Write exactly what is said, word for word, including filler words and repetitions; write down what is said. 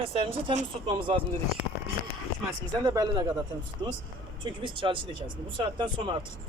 Kümeslerimizi temiz tutmamız lazım dedik. Bizim kümesimizden de belli ne kadar temiz tuttuğumuz. Çünkü biz çalıştık aslında. Bu saatten sonra artık.